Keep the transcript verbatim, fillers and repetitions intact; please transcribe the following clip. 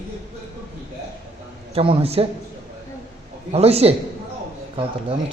কেমন হয়েছে? ভালো হয়েছে? খাও তাহলে আমি।